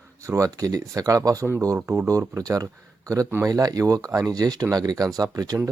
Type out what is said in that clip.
सुरुवात केली. सकाळपासून door to door प्रचार करत महिला, युवक आणि ज्येष्ठ नागरिकांचा प्रचंड.